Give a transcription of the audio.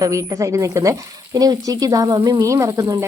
വീട്ടിലെ സൈഡിൽ നിൽക്കുന്നത്. പിന്നെ ഉച്ചയ്ക്ക് ഇതാ മമ്മി മീൻ വറക്കുന്നുണ്ട്.